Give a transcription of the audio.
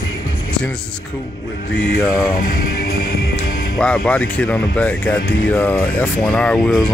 Genesis Coupe with the wide body kit on the back. Got the F1R wheels.